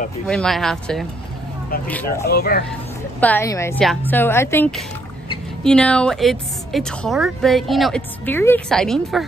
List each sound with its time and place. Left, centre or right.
0.3 s a woman's voice: centre
2.2 s speech: left
3.2 s a woman's voice: centre